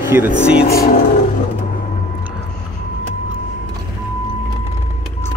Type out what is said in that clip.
Heated seats.